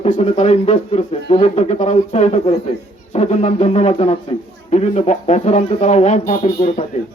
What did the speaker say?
পিছনে তারা ইনভেস্ট করেছে, যুবকদেরকে তারা উৎসাহিত করেছে, সেজন্য আমি ধন্যবাদ জানাচ্ছি। বিভিন্ন বছরান্তে তারা ওয়াজ মাহফিল করে থাকে।